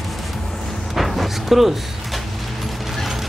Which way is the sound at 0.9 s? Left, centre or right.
Centre.